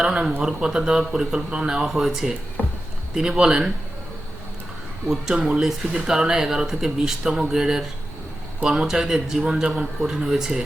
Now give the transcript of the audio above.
কারণে মহার্ঘ ভাতা দেওয়ার পরিকল্পনা নেওয়া হয়েছে। তিনি বলেন, উচ্চ মূল্যস্ফীতির কারণে 11 থেকে 20তম গ্রেডের কর্মচারীদের জীবনযাপন কঠিন হয়েছে।